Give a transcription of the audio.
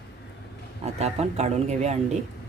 आता आपण काढून घेऊया अंडी.